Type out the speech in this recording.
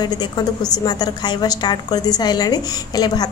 ଏଠି ଦେଖନ୍ତୁ, ଖୁସି ମା ତାର ଖାଇବା ଷ୍ଟାର୍ଟ କରିଦେଇ ସାରିଲାଣି। ହେଲେ ଭାତ।